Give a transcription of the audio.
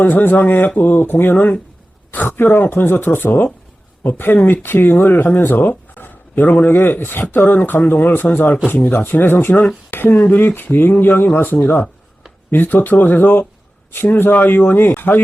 선상의 그 공연은 특별한 콘서트로서 팬미팅을 하면서 여러분에게 색다른 감동을 선사할 것입니다. 진해성 씨는 팬들이 굉장히 많습니다. 미스터 트롯에서 심사위원이.